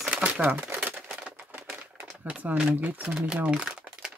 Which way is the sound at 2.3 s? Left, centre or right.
Right.